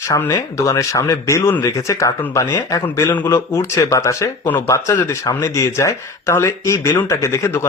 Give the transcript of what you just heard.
দোকানের সামনে বেলুন রেখেছে কার্টুন বানিয়ে। এখন বেলুনগুলো উড়ছে বাতাসে, কোনো বাচ্চা যদি সামনে দিয়ে যায় তাহলে এই বেলুনটাকে দেখে দোকান।